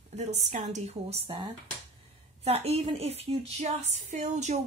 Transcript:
A little Scandi horse there. That even if you just filled your